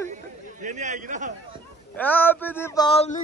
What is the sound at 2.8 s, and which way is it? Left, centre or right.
Speech, left.